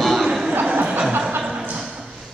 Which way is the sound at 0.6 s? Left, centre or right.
Right.